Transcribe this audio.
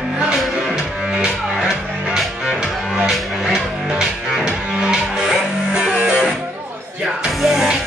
Yeah.